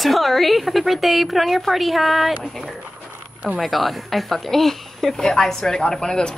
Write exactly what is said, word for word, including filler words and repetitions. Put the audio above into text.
Sorry. Happy birthday, put on your party hat. My hair. Oh my god, I fucking hate you. I swear to god, if one of those